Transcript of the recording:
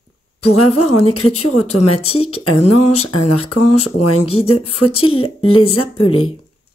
Pour avoir en écriture automatique un ange, un archange ou un guide, faut-il les appeler?